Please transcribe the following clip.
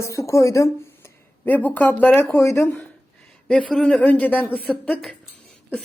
Su koydum ve bu kaplara koydum ve fırını önceden ısıttık.